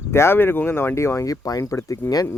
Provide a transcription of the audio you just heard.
தேவை இருக்கவங்க இந்த வண்டியை வாங்கி பயன்படுத்திக்கிங்க.